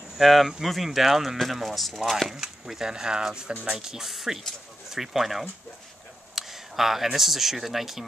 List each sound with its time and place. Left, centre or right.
0.2 s speech: centre
2.3 s speech: centre
4.1 s speech: centre